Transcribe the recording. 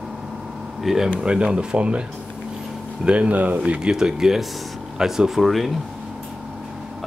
AM, write down the form there. Then we give the gas isoflurane.